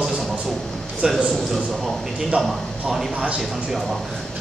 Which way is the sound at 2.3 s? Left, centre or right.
Centre.